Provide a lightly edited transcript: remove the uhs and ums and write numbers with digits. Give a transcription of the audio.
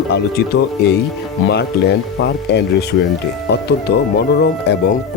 আলোচিত এই Markland park and রেস্টুরেন্টে। অত্যন্ত মনোরম এবং